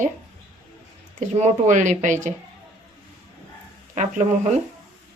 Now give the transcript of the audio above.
त्याची मूठ वळली पाहिजे. आपलं मोहन.